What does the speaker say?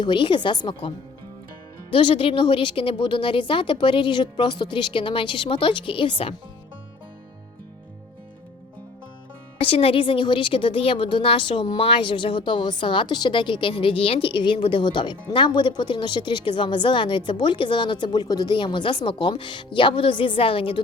Горіхи за смаком. Дуже дрібно горішки не буду нарізати, переріжу просто трішки на менші шматочки і все. Наші нарізані горішки додаємо до нашого майже вже готового салату, ще декілька інгредієнтів, і він буде готовий. Нам буде потрібно ще трішки з вами зеленої цибульки. Зелену цибульку додаємо за смаком. Я буду зі зелені.